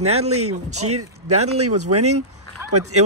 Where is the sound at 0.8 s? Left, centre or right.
Right.